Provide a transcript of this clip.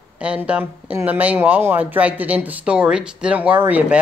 And in the meanwhile, I dragged it into storage, didn't worry about